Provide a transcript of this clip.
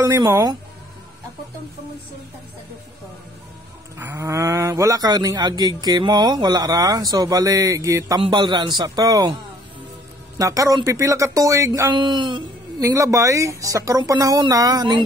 Nimo? Ako tong pangonsulta sa doktor. Ah, wala ka ning agig kimo, wala ra. So bale gitambal ra sa to. Na karon pipila ka tuig ang ning labay sa karong panahon na ning.